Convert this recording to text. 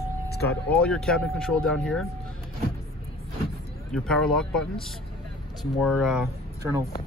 It's got all your cabin control down here, your power lock buttons, some more internal